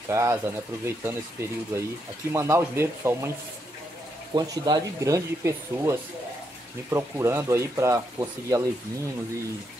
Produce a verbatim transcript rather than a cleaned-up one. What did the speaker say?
Casa, né? Aproveitando esse período aí. Aqui em Manaus mesmo, pessoal, uma quantidade grande de pessoas me procurando aí para conseguir alevinos e.